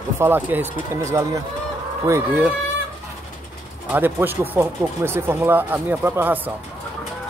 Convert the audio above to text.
Vou falar aqui a respeito das minhas galinhas poedeiras. Depois que eu comecei a formular a minha própria ração.